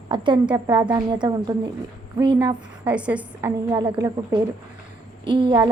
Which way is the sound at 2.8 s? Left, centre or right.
Centre.